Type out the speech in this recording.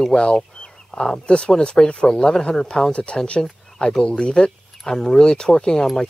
Well. This one is rated for 1,100 pounds of tension. I believe it. I'm really torquing on my